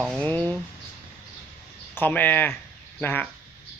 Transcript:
ของ คอมแอร์นะฮะ